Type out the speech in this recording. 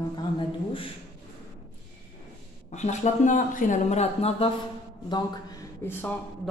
Donc عندنا دوش. احنا خلطنا لقينا المرأة تنظف، donc ils sont.